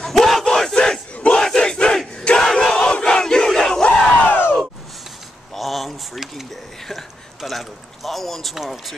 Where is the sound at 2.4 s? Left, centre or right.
Centre.